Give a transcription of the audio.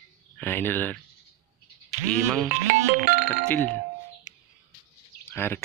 Nah, ini lur. Kimeng kecil. Harga.